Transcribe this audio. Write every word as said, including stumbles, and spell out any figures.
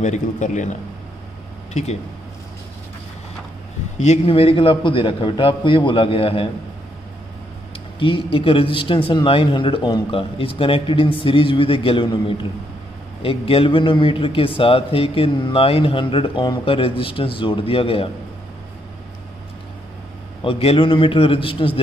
Numerical कर लेना, ठीक है। ये एक न्यूमेरिकल आपको दे रखा है बेटा, आपको ये बोला गया है कि एक रेजिस्टेंस है nine hundred ohm का, is connected in series with a galvanometer. एक गैल्वेनोमीटर के साथ एक nine hundred ohm का रेजिस्टेंस जोड़ दिया गया और गैल्वेनोमीटर रेजिस्टेंस।